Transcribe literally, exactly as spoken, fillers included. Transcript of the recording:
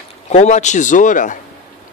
Com uma tesoura,